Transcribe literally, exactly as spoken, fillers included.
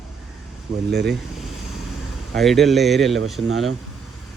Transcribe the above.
വലിയൊരു ഐഡിയ ഉള്ള ഏരിയ അല്ല, പക്ഷെ എന്നാലും.